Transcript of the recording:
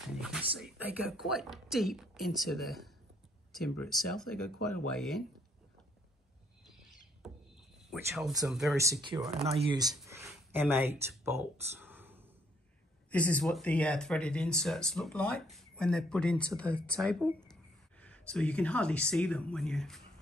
And you can see they go quite deep into the timber itself. They go quite a way in, which holds them very secure. And I use M8 bolts. This is what the threaded inserts look like when they're put into the table. So you can hardly see them when you